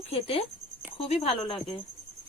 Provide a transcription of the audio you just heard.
খেতে খুবই ভালো লাগে।